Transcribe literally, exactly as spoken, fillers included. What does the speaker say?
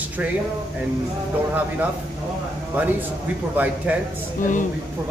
Train and don't have enough money, we provide tents and we provide.